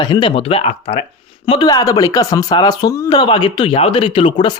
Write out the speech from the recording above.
ಹಿಂದೆ ಮದುವೆ ಆಗ್ತಾರೆ. ಮದುವೆ ಆದ ಬಳಿಕ ಸಂಸಾರ ಸುಂದರವಾಗಿತ್ತು, ಯಾವುದೇ ರೀತಿಯಲ್ಲೂ ಕೂಡ.